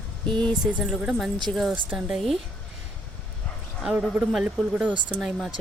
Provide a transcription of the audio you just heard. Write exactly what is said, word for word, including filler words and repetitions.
ఈ సీజన్లో కూడా మంచిగా వస్తుంటాయి. అప్పుడప్పుడు మల్లెపూలు కూడా వస్తున్నాయి మా.